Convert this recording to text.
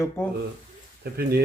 대표님.